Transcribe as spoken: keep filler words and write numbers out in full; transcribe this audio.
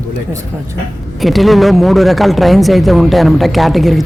చూసుకోవచ్చు. ఇటలీలో మూడు రకాల ట్రైన్స్ అయితే ఉంటాయి అనమాట కేటగిరీకి.